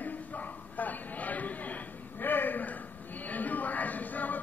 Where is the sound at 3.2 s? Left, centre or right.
Left.